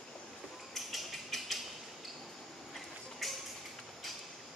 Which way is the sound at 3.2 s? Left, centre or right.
Centre.